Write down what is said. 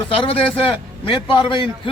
சர்வதேச மேற்பார்வையின்.